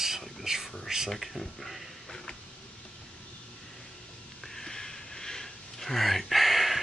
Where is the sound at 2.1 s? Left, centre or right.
Left.